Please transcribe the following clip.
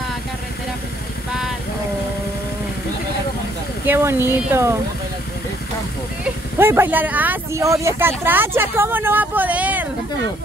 Carretera principal. Oh. Qué bonito. Es campo. Puedes bailar. Ah, sí, obvio, es catracha, ¿cómo no va a poder?